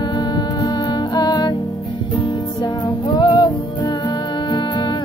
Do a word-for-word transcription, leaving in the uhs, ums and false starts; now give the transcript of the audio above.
It's our whole life.